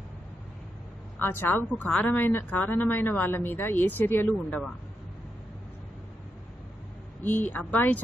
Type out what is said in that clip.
ఆ చావుకు కారణమైన వాళ్ళ మీద ఏ చర్యలు ఉండవా? ఈ అబ్బాయి.